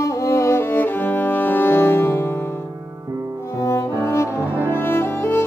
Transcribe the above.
(no speech)